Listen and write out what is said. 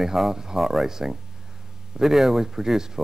Hart of Hart Racing. The video was produced for